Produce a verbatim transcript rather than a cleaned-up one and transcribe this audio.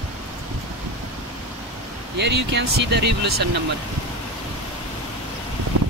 Here you can see the revolution number.